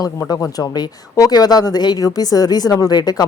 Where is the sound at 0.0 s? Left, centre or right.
Left.